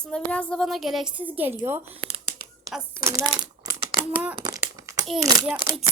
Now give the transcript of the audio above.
Aslında biraz da bana gereksiz geliyor. Aslında ama yine de yapmak.